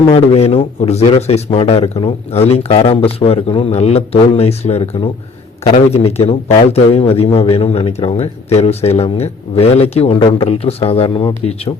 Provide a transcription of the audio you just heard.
மாடு வேணும், ஒரு ஜீரோ சைஸ் மாடாக இருக்கணும், அதுலேயும் காராம்பசுவாக இருக்கணும், நல்ல தோல் நைஸில் இருக்கணும், கறவைக்கு நிற்கணும், பால் தேவையும் அதிகமாக வேணும்னு நினைக்கிறவங்க தேர்வு செய்யலாமுங்க. வேலைக்கு 1.5 லிட்டர் சாதாரணமாக பீச்சும்.